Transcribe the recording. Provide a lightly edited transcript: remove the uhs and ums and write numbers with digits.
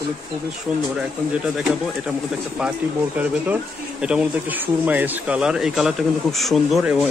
খুবই সুন্দর। এখন যেটা দেখাবো এটা মূলত একটা পার্টি বোরকার ভেতর, এটা মূলত একটা সুরমা এস কালার। এই কালারটা কিন্তু খুব সুন্দর এবং